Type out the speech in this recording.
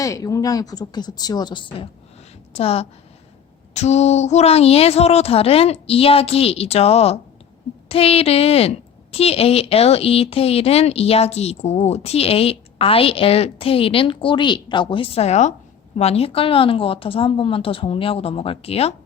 용량이 부족해서 지워졌어요. 자, 두 호랑이의 서로 다른 이야기이죠. Tale은 TALE tail은 이야기이고 TAIL tail은 꼬리라고 했어요. 많이 헷갈려하는 것 같아서 한 번만 더 정리하고 넘어갈게요.